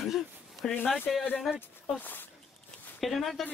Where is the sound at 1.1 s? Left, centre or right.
Centre.